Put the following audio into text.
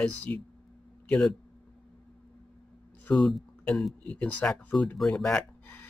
You get a food and you can sack food to bring it back.